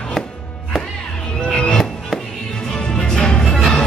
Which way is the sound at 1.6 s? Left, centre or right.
Left.